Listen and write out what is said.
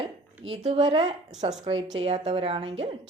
ഇതുവരെ സബ്സ്ക്രൈബ് ചെയ്യാത്തവരാണെങ്കിൽ.